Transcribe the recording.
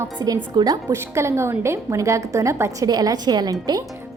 oxidants కూడా పుష్కలంగా ఉండే మునగాకుతోన పచ్చడి ఎలా చేయాలంటే,